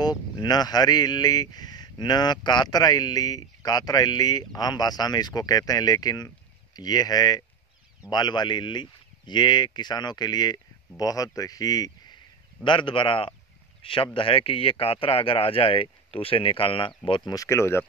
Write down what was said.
न हरी इल्ली न कातरा इल्ली। कातरा इल्ली आम भाषा में इसको कहते हैं, लेकिन ये है बाल वाली इल्ली। ये किसानों के लिए बहुत ही दर्द भरा शब्द है कि ये कातरा अगर आ जाए तो उसे निकालना बहुत मुश्किल हो जाता।